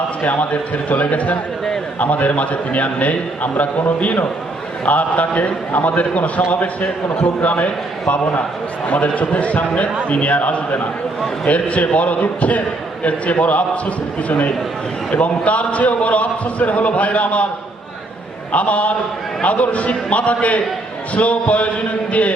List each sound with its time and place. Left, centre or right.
0.2 s a man's voice: left
18.5 s a man's voice: left